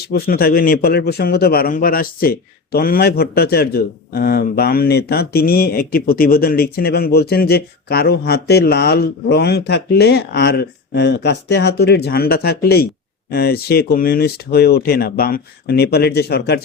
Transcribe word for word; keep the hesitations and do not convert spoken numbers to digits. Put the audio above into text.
প্রশ্ন থাকবে, নেপালের প্রসঙ্গ তো বারংবার আসছে। তন্ময় ভট্টাচার্য, বাম নেতা, তিনি একটি প্রতিবেদন লিখছেন এবং বলছেন যে কারো হাতে লাল রং থাকলে আর কাস্তে হাতুড়ির ঝান্ডা থাকলেই সে কমিউনিস্ট হয়ে ওঠে না। বাম নেপালের যে সরকার।